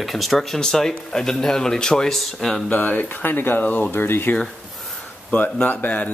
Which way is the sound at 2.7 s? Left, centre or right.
Left.